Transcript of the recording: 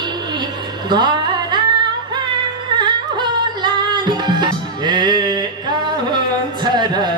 घरमा होला। ए कहाँ हुन्छ र?